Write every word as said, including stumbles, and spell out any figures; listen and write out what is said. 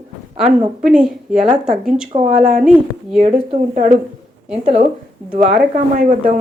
ఆ నొప్పిని ఎలా తగ్గించుకోవాలా అని ఏడుస్తూ ఉంటాడు. ఇంతలో ద్వారకామాయి వద్ద.